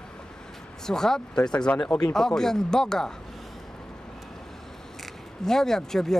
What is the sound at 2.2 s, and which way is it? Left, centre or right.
Speech, centre.